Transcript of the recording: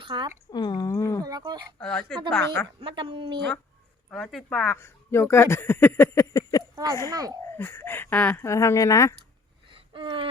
ครับ อืม แล้วก็ อร่อยมันจะมี ติดปากอะ มันจะมี อร่อยติดปาก โยเกิร์ต อร่อยไปไหน อ่ะเราทำไงนะ อ่า